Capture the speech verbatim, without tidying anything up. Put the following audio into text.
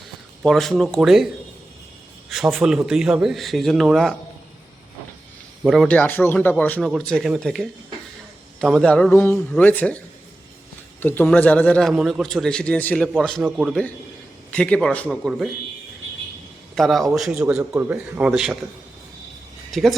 পড়াশুনো করে সফল হতেই হবে, সেই জন্য ওরা মোটামুটি আঠেরো ঘন্টা পড়াশোনা করছে এখানে থেকে। তো আমাদের আরও রুম রয়েছে। তো তোমরা যারা যারা মনে করছো রেসিডেন্সিয়ালে পড়াশোনা করবে, থেকে পড়াশোনা করবে, তারা অবশ্যই যোগাযোগ করবে আমাদের সাথে, ঠিক আছে?